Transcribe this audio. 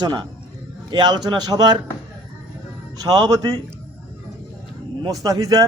এই আলোচনা সভার সভাপতি মোস্তাফিজার।